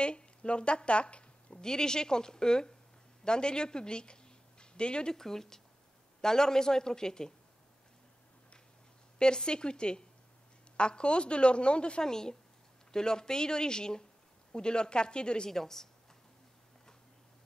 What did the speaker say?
Lors d'attaques dirigées contre eux dans des lieux publics, des lieux de culte, dans leurs maisons et propriétés. Persécutés à cause de leur nom de famille, de leur pays d'origine ou de leur quartier de résidence.